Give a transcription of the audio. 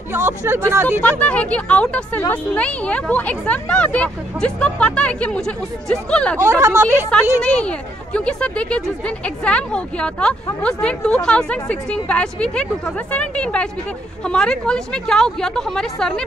ये ऑप्शनल बना दीजिए। जिसको पता है कि out of syllabus नहीं है वो एग्जाम ना दे, जिसको पता है कि मुझे उस जिसको लगे और हम अभी सच नहीं है, क्योंकि सर देखिए जिस दिन एग्जाम हो गया था उस दिन 2016 बैच भी थे, 2017 बैच भी थे। हमारे कॉलेज में क्या हो गया तो हमारे सर ने।